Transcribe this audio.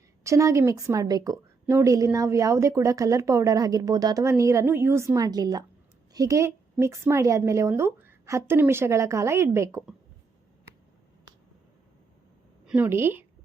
ಚೆನ್ನಾಗಿ ಮಿಕ್ಸ್ ಮಾಡಬೇಕು. ನೋಡಿ, ಇಲ್ಲಿ ನಾವು ಯಾವುದೇ ಕೂಡ ಕಲರ್ ಪೌಡರ್ ಆಗಿರ್ಬೋದು ಅಥವಾ ನೀರನ್ನು ಯೂಸ್ ಮಾಡಲಿಲ್ಲ. ಹೀಗೆ ಮಿಕ್ಸ್ ಮಾಡಿ ಆದಮೇಲೆ ಒಂದು 10 ನಿಮಿಷಗಳ ಕಾಲ ಇಡಬೇಕು. ನೋಡಿ.